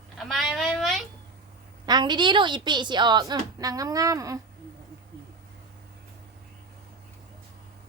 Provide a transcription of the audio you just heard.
เอาไหมไหมไหม นั่งดีๆลูกอีปีสิออกอื้อนั่งงามๆอื้อ